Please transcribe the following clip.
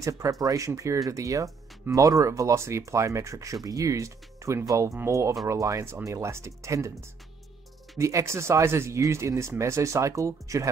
Preparation period of the year, moderate velocity plyometrics should be used to involve more of a reliance on the elastic tendons. The exercises used in this mesocycle should have